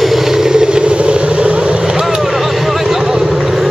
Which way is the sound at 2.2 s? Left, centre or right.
Centre.